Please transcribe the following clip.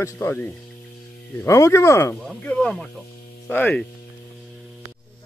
Todinho. E vamos que vamos. Vamos que vamos, Marcão. Isso aí.